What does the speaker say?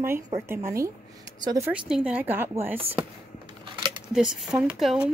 My birthday money. So the first thing that I got was this Funko.